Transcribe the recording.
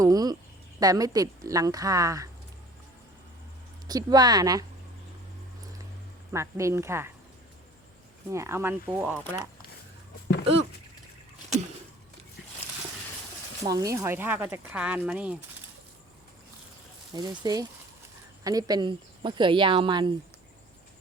สูงแต่ไม่ติดหลังคา คิดว่านะ หมักดินค่ะ เนี่ยเอามันปูออกไปแล้ว อึ๊บ มองนี้หอยทากก็จะคลานมานี่ ไหนดูซิ อันนี้เป็นมะเขือยาวมัน